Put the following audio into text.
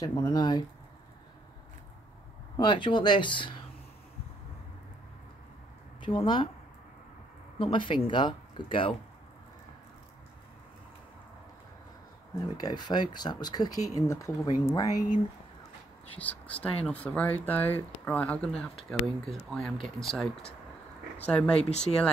Don't want to know. Right, do you want this? Do you want that? Not my finger. Good girl. There we go, folks. That was Cookie in the pouring rain. She's staying off the road, though. Right, I'm going to have to go in because I am getting soaked. So maybe see you later.